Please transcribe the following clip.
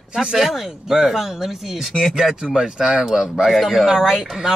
Stop yelling. Get the phone. Let me see it. She ain't got too much time left, bro. I gotta get up. My